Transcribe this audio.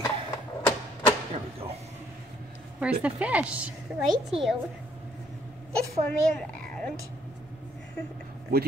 There we go. Where's the fish? Right here. It's swimming around. What do